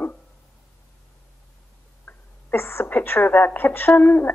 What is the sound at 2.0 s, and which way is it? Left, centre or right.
Speech, left.